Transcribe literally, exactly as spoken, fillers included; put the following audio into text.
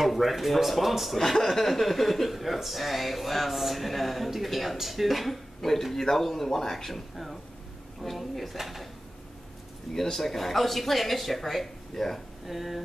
Direct response to that. Yes. All right, well, I'm gonna I have to get pee on two. Wait, did you? That was only one action. Oh. What do you do second? You get a second action. Oh, she played a mischief, right? Yeah. Yeah.